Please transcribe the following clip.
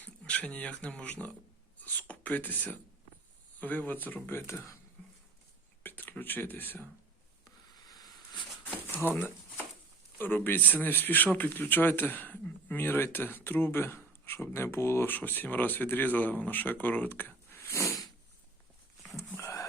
Ще ніяк не можна скупитися, вивод зробити, підключитися. Головне, робіть це не спіша, підключайте, міряйте труби, щоб не було, що сім раз відрізали, воно ще коротке.